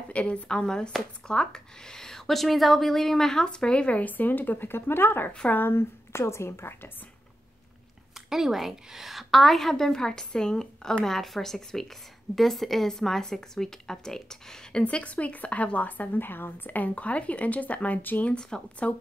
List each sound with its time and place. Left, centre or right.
0.1 s a woman's voice: centre; by 6.9 s left
8.3 s a woman's voice: centre; by 18.3 s left
18.3 s speech: centre